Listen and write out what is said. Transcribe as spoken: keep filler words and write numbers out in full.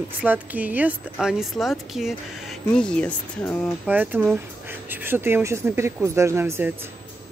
Сладкие ест, а не сладкие не ест. Поэтому что-то я ему сейчас на перекус должна взять.